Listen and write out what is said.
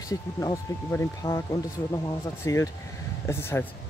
Richtig guten Ausblick über den Park und es wird nochmal was erzählt. Es ist halt